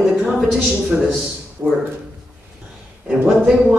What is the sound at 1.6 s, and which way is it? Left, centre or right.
Speech, centre.